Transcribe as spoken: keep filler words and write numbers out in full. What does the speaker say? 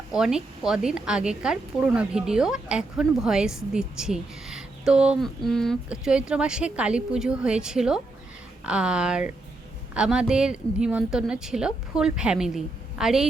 অনেক কদিন আগেকার পুরনো ভিডিও, এখন ভয়েস দিচ্ছি। তো চৈত্র মাসে কালী পুজো হয়েছিল আর আমাদের নিমন্ত্রণ ছিল ফুল ফ্যামিলি। আর এই।